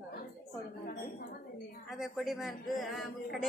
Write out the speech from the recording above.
ಅವೇ ಕೊಡಿ ಮರ್ದು ಕಡೆ.